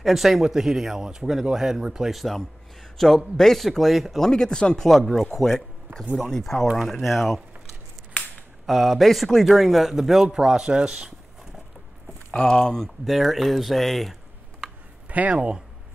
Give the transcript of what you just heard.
And same with the heating elements. We're going to go ahead and replace them. So basically, let me get this unplugged real quick because we don't need power on it now. Basically, during the build process, there is a panel.